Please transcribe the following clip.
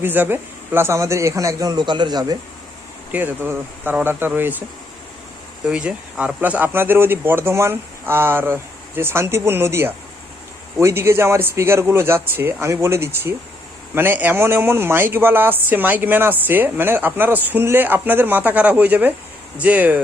Piece যাবে, plus আমাদের এখানে একজন লোকালের যাবে, ঠিক আছে। তো তার অর্ডারটা রয়েছে। তো ওই যে, আর প্লাস আপনাদের ওই বর্ধমান আর যে শান্তিপুর নদিয়া ওই দিকে যে আমার স্পিকারগুলো যাচ্ছে, আমি বলে দিচ্ছি, মানে এমন এমন মাইকওয়ালা আসছে, মাইক ম্যান আসছে, মানে আপনারা শুনলে আপনাদের মাথা খারাপ হয়ে যাবে যে।